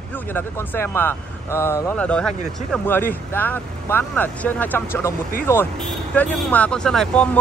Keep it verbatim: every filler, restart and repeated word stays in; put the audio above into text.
Ví dụ như là cái con xe mà uh, nó là đời hai nghìn chín mười đi, đã bán là trên hai trăm triệu đồng một tí rồi. Thế nhưng mà con xe này form.